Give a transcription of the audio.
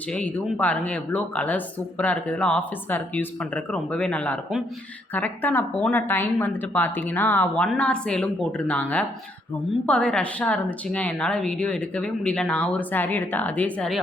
இதுவும் பாருங்கள், எவ்வளோ கலர்ஸ் சூப்பராக இருக்குது. இதெல்லாம் ஆஃபீஸ் வேர்க்கு யூஸ் பண்ணுறதுக்கு ரொம்பவே நல்லாயிருக்கும். கரெக்டாக நான் போன டைம் வந்துட்டு பார்த்தீங்கன்னா 1 hour சேலும் போட்டிருந்தாங்க. ரொம்பவே ரஷ்ஷாக இருந்துச்சுங்க. என்னால் வீடியோ எடுக்கவே முடியல. நான் ஒரு சாரீ எடுத்தால் அதே சாரீ.